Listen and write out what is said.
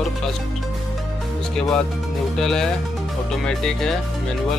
First, उसके बाद neutral है, ऑटोमेटिक है, मैनुअल।